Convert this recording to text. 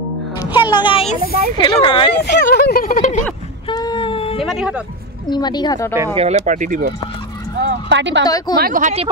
Hello guys. Hello guys. Nimati ঘাটত। নিমাতী ঘাটত। তেনেকে হ'লে পাৰ্টি দিব। পাৰ্টি পাম। তই কোন? মই গুৱাহাটীৰ।